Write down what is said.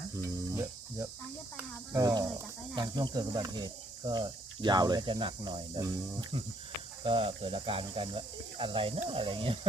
อืม เยอะเยอะ ก็บางช่วงเกิดอุบัติเหตุก็ ยาวเลย ก็จะหนักหน่อยนะ อืม ก็เกิดอาการเหมือนกันว่าอะไรนะอะไรเงี้ย